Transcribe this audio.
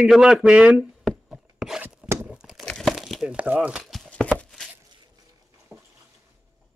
Good luck, man. Can't talk.